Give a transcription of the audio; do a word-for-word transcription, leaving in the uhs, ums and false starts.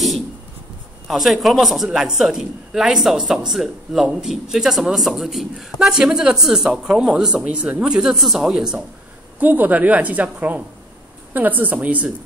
体。好，所以 chromosome 是染色体，lysosome 是溶体，所以叫什么 some 是体。那前面这个字首 chromo 是什么意思？你们觉得这个字首好眼熟？Google 的浏览器叫 Chrome，那个字什么意思？